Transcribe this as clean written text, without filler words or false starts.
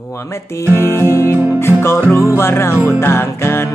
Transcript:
หัวแม่ตีน ก็รู้ว่าเราต่างกัน